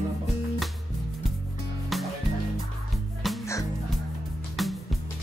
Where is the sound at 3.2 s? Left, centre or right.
Centre.